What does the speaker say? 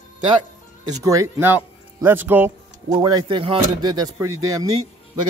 That is great. Now, let's go with what I think Honda did that's pretty damn neat. Look